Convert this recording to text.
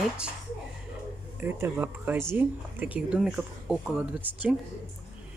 Это в Абхазии. Таких домиков около 20.